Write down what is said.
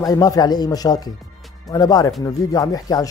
ما في عليه اي مشاكل، وأنا بعرف انه الفيديو عم يحكي عن.